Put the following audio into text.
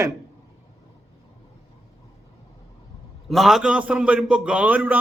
നാഗാസ്ത്രം വരുമ്പോൾ ഗാരുഡ.